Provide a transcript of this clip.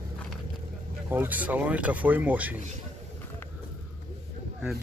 Ҳолати салони қафои мошин.